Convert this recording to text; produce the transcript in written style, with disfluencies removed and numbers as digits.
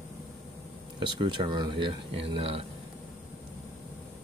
A screw terminal here, and.